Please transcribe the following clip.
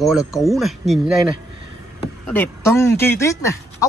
Gọi là cũ này, nhìn đây này, nó đẹp từng chi tiết nè. Ốc.